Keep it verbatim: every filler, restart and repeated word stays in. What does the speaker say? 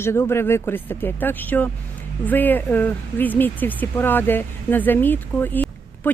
Добре використати. Так що ви е, візьміть ці всі поради на замітку і.